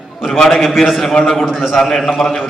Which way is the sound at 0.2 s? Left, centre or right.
Centre.